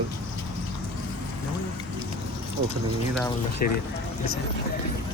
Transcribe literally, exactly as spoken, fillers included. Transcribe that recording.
ഓ, നീ ഇതാണല്ലോ, ശരി.